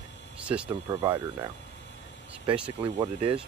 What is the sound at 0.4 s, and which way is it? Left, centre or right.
Speech, centre.